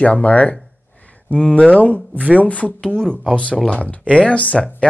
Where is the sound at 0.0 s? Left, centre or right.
Left.